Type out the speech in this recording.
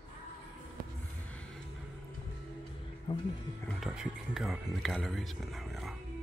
I don't think you can go up in the galleries, but there we are.